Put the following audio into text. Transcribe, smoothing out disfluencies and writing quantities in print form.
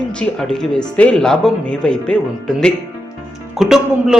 అడుగు వేస్తే లాభం మీ వైపే ఉంటుంది. కుటుంబంలో.